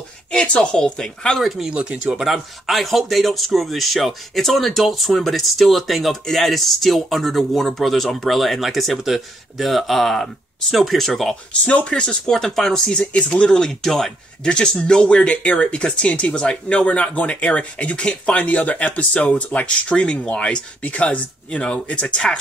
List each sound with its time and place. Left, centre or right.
0.6 s speech: left
2.6 s speech: centre
11.6 s speech: left; by 13.0 s centre
13.0 s speech: left
13.5 s speech: centre
14.4 s speech: left